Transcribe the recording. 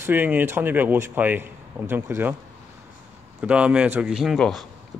스윙이 1250파이 엄청 크죠. 그 다음에 저기 흰 거. 그